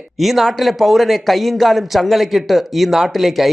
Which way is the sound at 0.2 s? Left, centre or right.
Centre.